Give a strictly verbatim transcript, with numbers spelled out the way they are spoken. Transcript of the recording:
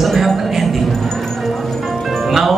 Doesn't have an ending. Now.